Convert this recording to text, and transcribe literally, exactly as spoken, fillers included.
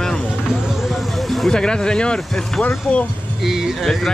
Animal. Muchas gracias, señor. Es puerco y, eh,